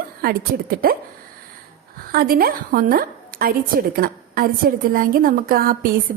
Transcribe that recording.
അടിച്ചെടുത്തിട്ട് അതിനെ ഒന്ന് അരിച്ചെടുക്കണം. അരിച്ചെടുത്തില്ലെങ്കിൽ നമുക്ക് ആ പീസ്.